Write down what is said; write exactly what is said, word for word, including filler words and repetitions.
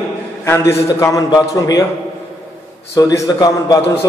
And this is the common bathroom here. So this is the common bathroom. So